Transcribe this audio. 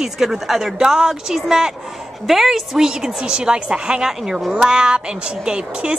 She's good with other dogs she's met. Very sweet. You can see she likes to hang out in your lap, and she gave kisses.